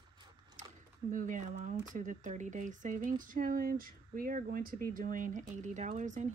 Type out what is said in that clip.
Moving along to the 30-day savings challenge, we are going to be doing $80 in